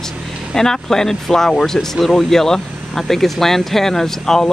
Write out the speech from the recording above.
And I planted flowers. It's little yellow, I think it's lantanas all